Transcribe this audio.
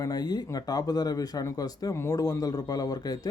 అయినాయి. ఇంకా టాప్ ధర విషయానికి వస్తే 300 రూపాయల వరకు అయితే.